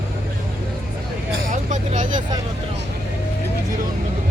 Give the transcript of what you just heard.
Alapati Raja sir ಹತ್ರ.